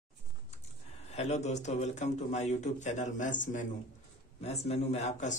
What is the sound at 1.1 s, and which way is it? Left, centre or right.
A man's voice, left.